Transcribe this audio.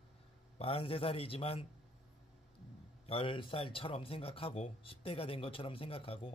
43살이지만 10살처럼 생각하고 10대가 된 것처럼 생각하고.